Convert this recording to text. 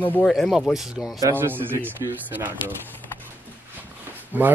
No board, and my voice is gone. So I don't want to That's just his be. excuse to not go. My